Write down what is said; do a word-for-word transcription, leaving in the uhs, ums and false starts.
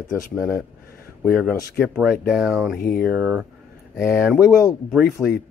This minute. We are gonna skip right down here, and we will briefly